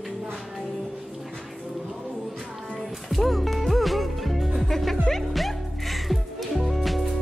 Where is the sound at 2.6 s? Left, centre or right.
Centre.